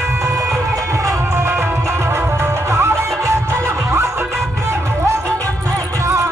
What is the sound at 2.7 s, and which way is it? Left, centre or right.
Music, right.